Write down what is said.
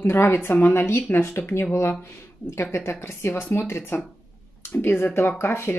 Нравится монолитно, чтобы не было, как это красиво смотрится, без этого кафеля.